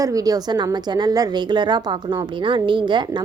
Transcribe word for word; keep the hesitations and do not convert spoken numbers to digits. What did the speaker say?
வீடியோஸை நம்ம சேனலில் ரெகுலராக பார்க்கணும் அப்படின்னா நீங்கள்.